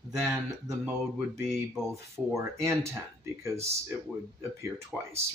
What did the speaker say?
then the mode would be both 4 and 10 because it would appear twice.